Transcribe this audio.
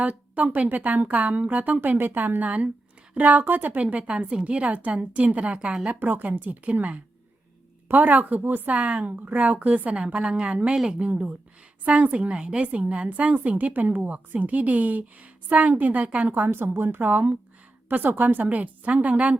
เราต้องเป็นไปตามกรรม เราต้องเป็นไปตามนั้น เราก็จะเป็นไปตามสิ่งที่เราจินตนาการและโปรแกรมจิตขึ้นมา เพราะเราคือผู้สร้าง เราคือสนามพลังงานแม่เหล็กดึงดูด สร้างสิ่งไหนได้สิ่งนั้น สร้างสิ่งที่เป็นบวก สิ่งที่ดี สร้างจินตนาการความสมบูรณ์พร้อม ประสบความสำเร็จทั้งทางด้าน